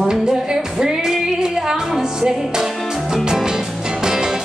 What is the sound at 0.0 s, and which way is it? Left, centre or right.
Music, centre.